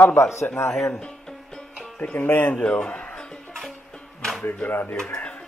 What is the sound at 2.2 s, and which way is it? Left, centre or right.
Speech, left.